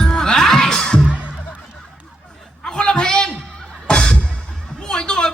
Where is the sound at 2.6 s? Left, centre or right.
Left.